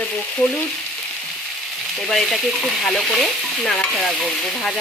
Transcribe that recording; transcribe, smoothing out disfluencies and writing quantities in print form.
দেবো হলুদ। এবার এটাকে একটু ভালো করে নাড়াচাড়া করবো, ভাজা।